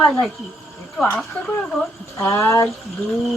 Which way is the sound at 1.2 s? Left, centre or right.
Centre.